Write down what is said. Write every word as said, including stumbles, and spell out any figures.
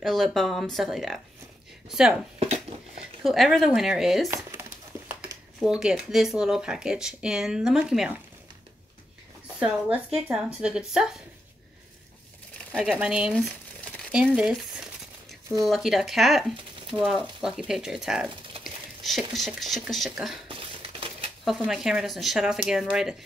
A lip balm, stuff like that. So whoever the winner is will get this little package in the monkey mail. So let's get down to the good stuff. I got my names in this Lucky Duck hat. Well, Lucky Patriots hat. Shika, shika, shika, shika. Hopefully my camera doesn't shut off again right.